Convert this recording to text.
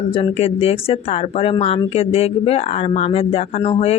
একজনকে দেখছে, তারপরে মামকে দেখবে। আর মামের দেখানো হয়ে।